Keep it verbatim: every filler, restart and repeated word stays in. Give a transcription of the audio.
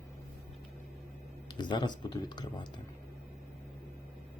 І зараз буду відкривати.